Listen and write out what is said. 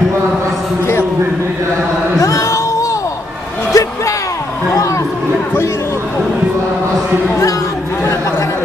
Não! De pé! Foi. Não!